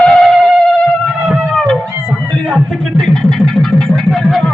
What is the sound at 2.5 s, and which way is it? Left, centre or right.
Speech, centre.